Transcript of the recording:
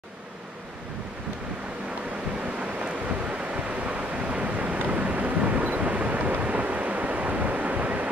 (no speech)